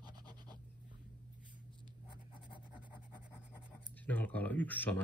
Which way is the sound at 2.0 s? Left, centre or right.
Left.